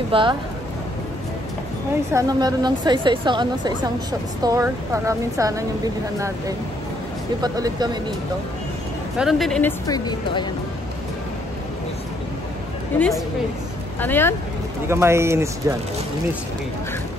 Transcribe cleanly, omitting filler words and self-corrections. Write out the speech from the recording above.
Diba? Ay, sana meron ng size sa isang ano, sa isang store para minsanan yung bilihan natin. Lipat ulit kami dito. Meron din Innisfree dito. Ayan. Innisfree. Ano yan? Hindi ka maiinis dyan. Innisfree.